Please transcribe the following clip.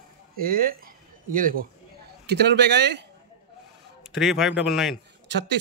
ये देखो कितने रुपए का ये? 3599। 36।